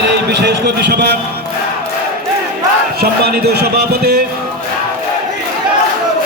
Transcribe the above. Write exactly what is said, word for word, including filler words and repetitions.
এই বিশেষ কর্মী সভার সম্মানিত সভাপতি।